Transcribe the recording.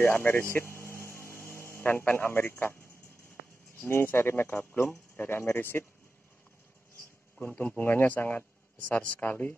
Amerisid dan Pan Amerika. Ini seri Mega Bloom dari Amerisid. Kuntum bunganya sangat besar sekali.